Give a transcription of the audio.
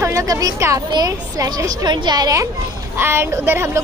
हम लोग अभी cafe slash restaurant जा रहे हैं एंड उधर हम लोग।